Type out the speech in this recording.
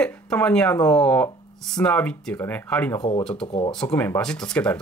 たまに砂浴びっていうかね、針の方をちょっとこう、側面バシッとつけたり。